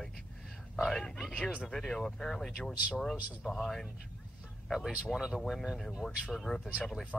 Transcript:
Here's the video. Apparently, George Soros is behind at least one of the women who works for a group that's heavily funded.